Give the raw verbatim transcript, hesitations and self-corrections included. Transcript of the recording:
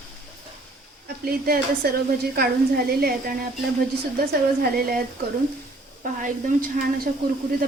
आपले इथे आता सर्व भजी काढून झालेले आहेत आणि आपल्या भजीसुद्धा सर्व झालेल्या आहेत करून. पहा, एकदम छान अशा कुरकुरीत.